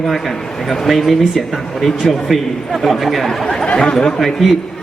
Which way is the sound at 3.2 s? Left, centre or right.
Left.